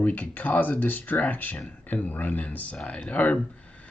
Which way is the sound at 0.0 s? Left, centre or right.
Left.